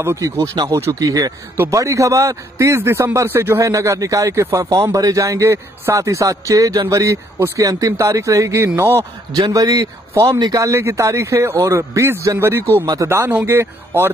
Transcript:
की घोषणा हो चुकी है। तो बड़ी खबर, 30 दिसंबर से जो है नगर निकाय के फॉर्म भरे जाएंगे। साथ ही साथ 6 जनवरी उसकी अंतिम तारीख रहेगी, 9 जनवरी फॉर्म निकालने की तारीख है और 20 जनवरी को मतदान होंगे और।